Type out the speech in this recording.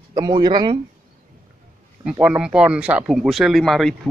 Temu ireng empon-empon sak bungkusnya 5.000.